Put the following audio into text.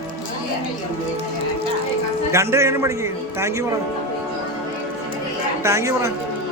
രണ്ട് കൈ പഠിക്ക്. Thank you പറ, thank you പറ.